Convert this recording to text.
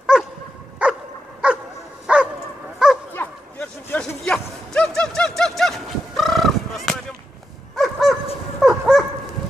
Держим, держим, я! Чик, чик, чик, чик, чик! Расслабим.